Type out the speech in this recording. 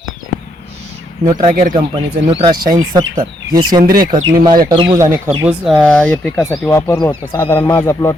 न्यूट्राकेअर कंपनीचं Nutra shine 70 हे सेंद्रिय खत मी माझ्या टरबूज आणि खरबूज या पिकासाठी वापरलं होतं. साधारण माझा प्लॉट.